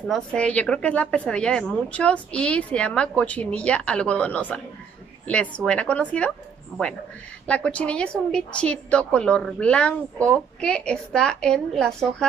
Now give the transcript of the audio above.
No sé, yo creo que es la pesadilla de muchos y se llama cochinilla algodonosa. ¿Les suena conocido? Bueno, la cochinilla es un bichito color blanco que está en las hojas.